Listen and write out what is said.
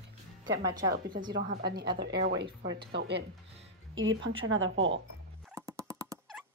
get much out because you don't have any other airway for it to go in. You need to puncture another hole.